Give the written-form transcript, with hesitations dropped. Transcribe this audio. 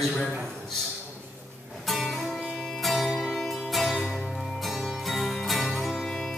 Red Knuckles.